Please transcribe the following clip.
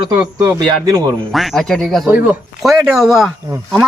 তো বিয়ার দিন করমু। আচ্ছা, ঠিক আছে। অইবো। কয় টেকা বাবা? আমার।